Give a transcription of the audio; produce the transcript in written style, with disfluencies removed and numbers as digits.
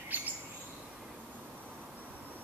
(no speech)